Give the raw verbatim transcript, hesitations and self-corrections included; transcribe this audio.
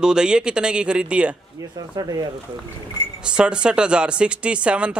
दूध है। ये कितने की खरीदी है? ये सड़सठ हजार रुपये की। सड़सठ हजार, सिक्सटी सेवन।